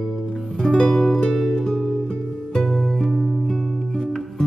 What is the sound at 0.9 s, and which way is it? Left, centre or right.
Music, centre.